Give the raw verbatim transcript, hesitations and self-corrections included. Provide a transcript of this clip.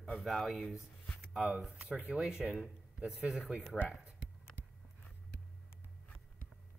Of values of circulation that's physically correct.